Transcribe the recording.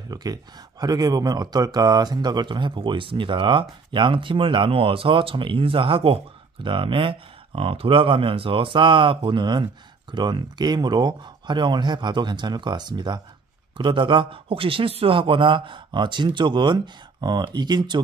이렇게 활용해 보면 어떨까 생각을 좀 해보고 있습니다. 양 팀을 나누어서 처음에 인사하고 그 다음에 돌아가면서 쌓아보는 그런 게임으로 활용을 해봐도 괜찮을 것 같습니다. 그러다가 혹시 실수하거나 진 쪽은 이긴 쪽.